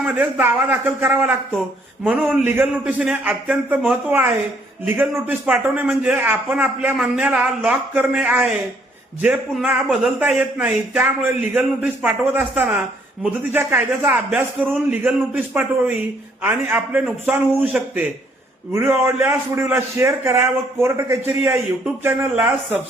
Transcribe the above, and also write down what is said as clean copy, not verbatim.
मध्येच दावा दाखल करावा लागतो. म्हणून लिगल नोटीस येणे अत्यंत महत्व आहे. लिगल नोटीस पाठवणे म्हणजे आपण आपल्या म्हणण्याला लॉक करणे आहे, जे पुन्हा बदलता येत नाही. त्यामुळे लिगल नोटीस पाठवत असताना मुदतीच्या कायद्याचा अभ्यास करून लिगल नोटीस पाठवावी आणि आपले नुकसान होऊ शकते. व्हिडिओ आवडल्यास व्हिडिओला शेअर करा व कोर्ट कचेरी या युट्यूब चॅनलला सबस्क्राईब.